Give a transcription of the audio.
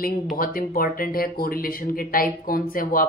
Link बहुत important है, correlation के टाइप कौन से हैं वो आप।